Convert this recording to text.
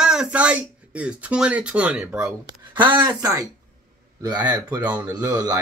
Hindsight is 20/20, bro. Hindsight. Look, I had to put on the little light.